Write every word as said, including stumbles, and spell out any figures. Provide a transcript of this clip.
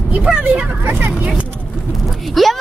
You probably have a crush on yours. You have